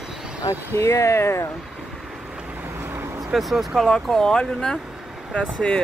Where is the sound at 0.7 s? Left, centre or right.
Left.